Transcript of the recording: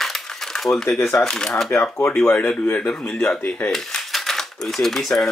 खोलते के साथ यहाँ पे आपको डिवाइडर मिल जाते हैं, तो इसे भी साइड।